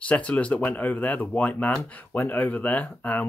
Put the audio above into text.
Settlers that went over there, the white man went over there and